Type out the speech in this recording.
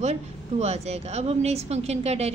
2 आ जाएगा। अब हमने इस फंक्शन का।